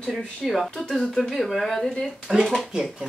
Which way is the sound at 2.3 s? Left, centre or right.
Centre.